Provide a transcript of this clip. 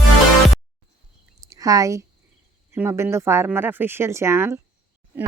Hi, Himabindu farmer official channel.